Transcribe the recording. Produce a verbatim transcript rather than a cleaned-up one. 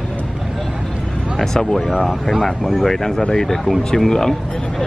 Sau buổi uh, khai mạc, mọi người đang ra đây để cùng chiêm ngưỡng.